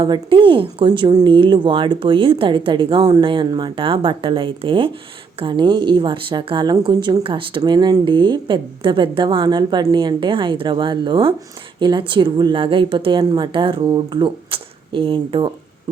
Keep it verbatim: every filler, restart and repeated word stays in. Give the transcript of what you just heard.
కాబట్టి కొంచెం నీళ్లు వాడిపోయి తడి తడిగా ఉన్నాయన్నమాట బట్టలు అయితే. కానీ ఈ వర్షాకాలం కొంచెం కష్టమేనండి. పెద్ద పెద్ద వానలు పడినాయి అంటే హైదరాబాద్లో ఇలా చెరువుల్లాగా అయిపోతాయి అన్నమాట రోడ్లు. ఏంటో.